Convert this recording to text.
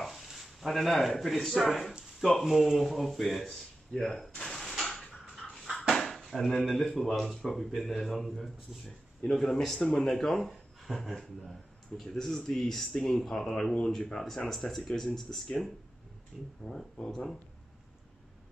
I don't know, but it's sort of got more obvious. Yeah. And then the little one's probably been there longer. Okay. You're not going to miss them when they're gone? No. Okay, this is the stinging part that I warned you about. This anaesthetic goes into the skin. Mm-hmm. All right, well done.